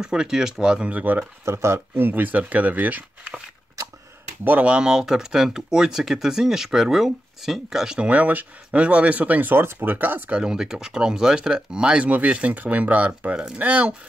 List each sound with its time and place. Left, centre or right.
0.0 s speech: centre
0.9 s speech: right
1.4 s speech: right
2.0 s speech: right
4.6 s speech: centre
8.1 s speech: right
9.6 s speech: right
9.8 s speech: right
10.5 s speech: centre; by 13.9 s right